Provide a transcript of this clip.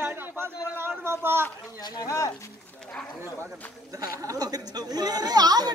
இரு.